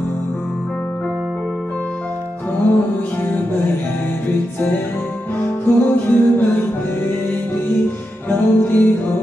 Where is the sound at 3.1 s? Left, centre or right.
Left.